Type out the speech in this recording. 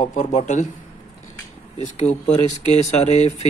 Copper bottle, इसके ऊपर इसके सारे।